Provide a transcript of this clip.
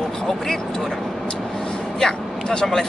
Geopereerd moet worden. Ja, dat is allemaal even.